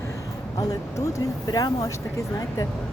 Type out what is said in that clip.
Але тут він прямо аж такий, знаєте,